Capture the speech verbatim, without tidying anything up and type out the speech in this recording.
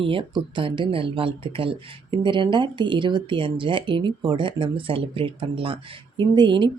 இனிய புத்தாண்டு நல்வாழ்த்துக்கள். இந்த ரெண்டாயிரத்தி இருபத்தி அஞ்சை இனிப்போடு நம்ம செலிப்ரேட் பண்ணலாம். இந்த இனிப்பு.